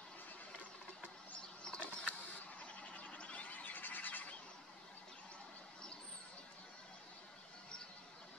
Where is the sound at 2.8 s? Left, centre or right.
Left.